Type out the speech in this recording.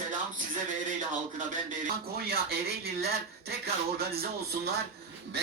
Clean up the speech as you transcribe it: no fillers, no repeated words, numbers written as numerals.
Selam size ve Ereğli halkına, ben de Ereğli. Konya Ereğlililer tekrar organize olsunlar.